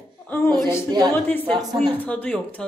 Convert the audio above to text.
Güzel Ama işte değil. domateslerin bu yıl Baksana. tadı yok.